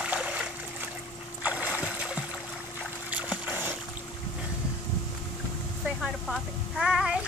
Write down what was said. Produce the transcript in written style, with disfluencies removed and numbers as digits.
Say hi to Poppy. Hi.